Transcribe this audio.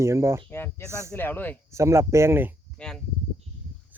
เห็นบ่ แม่น7 วันคือแล้วเลย สำหรับแปลงนี่ แม่น.